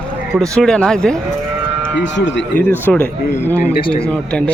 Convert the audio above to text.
ఇప్పుడు సూడేనా ఇది? ఇది సూడిది. ఇది సూడే. 10 days. 10.